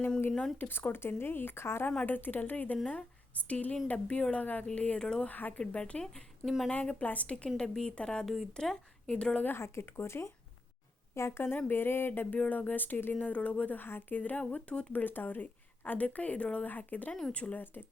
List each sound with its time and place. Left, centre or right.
0.6 s speech: left
2.0 s a woman's voice: left; by 5.3 s centre
5.3 s a woman's voice: left; by 6.5 s centre
6.7 s a woman's voice: left
7.3 s a woman's voice: left
8.2 s speech: centre
9.0 s a woman's voice: centre
9.6 s a woman's voice: left
13.1 s a woman's voice: left
13.7 s speech: left
14.2 s a woman's voice: left
14.9 s a woman's voice: left